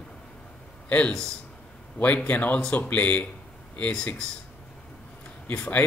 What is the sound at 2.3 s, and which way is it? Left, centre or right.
Speech, left.